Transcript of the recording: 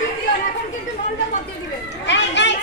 এখন কিন্তু।